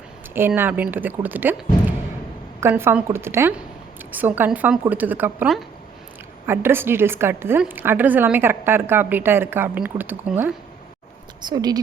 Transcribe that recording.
என்ன அப்படின்றத கொடுத்துட்டு கன்ஃபார்ம் கொடுத்துட்டேன். ஸோ கன்ஃபார்ம் கொடுத்ததுக்கப்புறம் அட்ரஸ் டீட்டெயில்ஸ் காட்டுது. அட்ரஸ் எல்லாமே கரெக்டாக இருக்கா, அப்டேட்டாக இருக்கா அப்படின்னு கொடுத்துக்கோங்க. So DD.